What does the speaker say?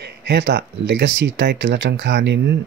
Hetah legacy title atang khanin.